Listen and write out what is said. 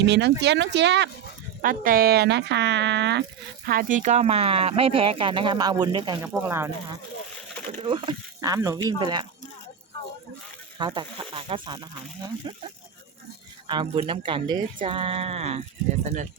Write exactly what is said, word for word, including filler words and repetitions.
มีน้องเจี๊ยบน้องเจี๊ยบป้าแต่นะคะ พาที่ก็มาไม่แพ้กันนะคะ มาเอาบุญด้วยกันกับพวกเรานะคะ น้ำหนูวิ่งไปแล้ว เขาตักบาตรข้าวสารอาหารแห้ง เอาบุญน้ำกันเด้อจ้า เดี๋ยวสนุก